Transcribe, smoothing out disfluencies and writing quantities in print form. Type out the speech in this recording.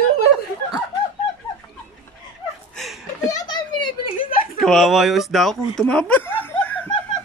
Kaya tayo binibilig isda. Kawawa yung isda ko, tumapon.